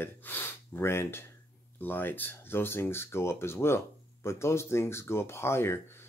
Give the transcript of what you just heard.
Rent, lights, those things go up as well. But those things go up higher.